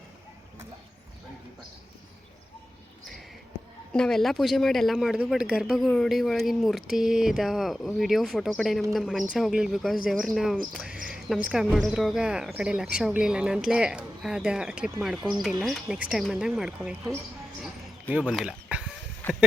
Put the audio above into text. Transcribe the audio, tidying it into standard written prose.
ನಾವೆಲ್ಲ ಪೂಜೆ ಮಾಡಿ ಎಲ್ಲ ಮಾಡಿದ್ವು, ಬಟ್ ಗರ್ಭಗುಡಿ ಒಳಗಿನ ಮೂರ್ತಿದ ವಿಡಿಯೋ ಫೋಟೋ ಕಡೆ ನಮ್ದು ಮನ್ಸೇ ಹೋಗ್ಲಿಲ್ಲ. Because ದೇವ್ರನ್ನ ನಮಸ್ಕಾರ ಮಾಡೋದ್ರೊಳಗೆ ಆ ಕಡೆ ಲಕ್ಷ್ಯ ಹೋಗಲಿಲ್ಲ. ನಂತಲೇ ಅದು ಕ್ಲಿಪ್ ಮಾಡ್ಕೊಂಡಿಲ್ಲ. ನೆಕ್ಸ್ಟ್ ಟೈಮ್ ಬಂದಾಗ ಮಾಡ್ಕೋಬೇಕು. ನೀವು ಬಂದಿಲ್ಲ.